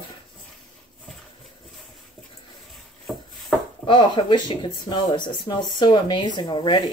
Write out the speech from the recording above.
Oh, I wish you could smell this. It smells so amazing already.